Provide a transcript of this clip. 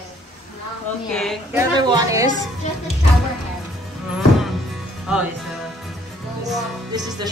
Okay. The other one is? Just a shower head. Oh, this is the